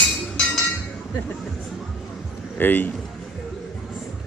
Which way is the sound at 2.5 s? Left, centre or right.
Left.